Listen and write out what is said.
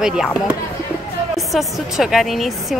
Vediamo. Questo astuccio carinissimo.